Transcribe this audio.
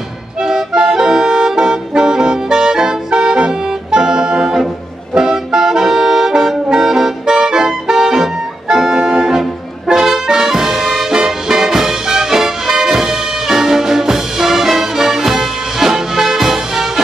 (no speech)